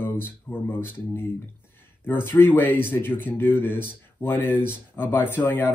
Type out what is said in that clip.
Those who are most in need. There are three ways that you can do this. One is by filling out